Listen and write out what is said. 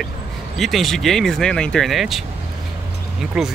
Itens de games, né, na internet. Inclusive.